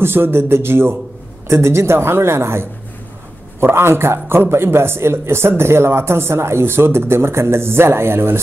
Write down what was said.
Kusoo dedejiyo. Dedejinta waxaan u leenahay Qur-aanka kolba inbaa 23 sano ayuu soo degday. Marka nazala ayaa.